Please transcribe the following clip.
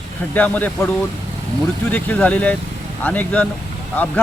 खड्ड्यामध्ये पडून मृत्यू देखील झालेले आहेत. अनेकजण अपघात.